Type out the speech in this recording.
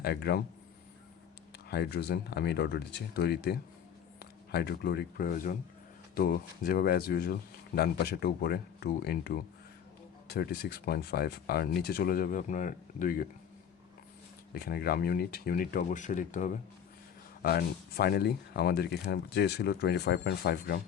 1 গ্রাম hydrogen আমি dot দিচ্ছি, তৈরিতে হাইড্রোক্লোরিক প্রয়োজন। তো যেভাবে অ্যাজ ইউজুয়াল ডান পাশেরটা উপরে 2 ইন্টু 36.5, আর নিচে চলে যাবে আপনার দুই, এখানে গ্রাম ইউনিট, ইউনিটটা অবশ্যই লিখতে হবে। অ্যান্ড ফাইনালি আমাদেরকে এখানে চেয়েছিল 25.5 গ্রাম।